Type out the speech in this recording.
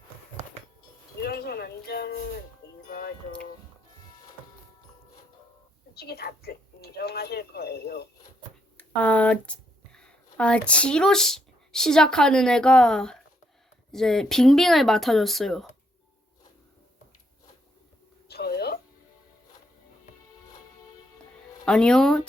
이런선 안장은 이거죠. 솔직히 다 인정하실 거예요. G로 시작하는 애가 이제 빙빙을 맡아줬어요. 저요? 아니요.